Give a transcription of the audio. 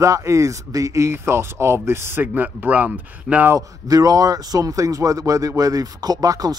That is the ethos of this Signet brand. Now, there are some things where they've cut back on.